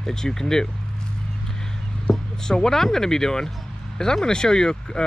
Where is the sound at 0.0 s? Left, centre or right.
Centre.